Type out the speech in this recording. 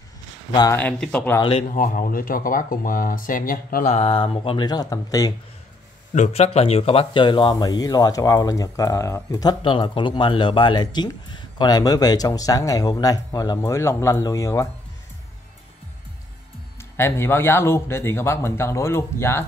Và em tiếp tục là lên hoa hậu nữa cho các bác cùng xem nhé. Đó là một âm ly rất là tầm tiền, được rất là nhiều các bác chơi loa Mỹ, loa châu Âu, loa Nhật yêu thích. Đó là con Luxman L309. Con này mới về trong sáng ngày hôm nay, gọi là mới long lanh luôn nha các bác. Em thì báo giá luôn để tiện các bác mình cân đối luôn. Giá.